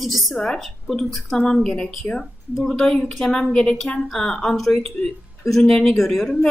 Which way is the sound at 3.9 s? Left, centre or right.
Centre.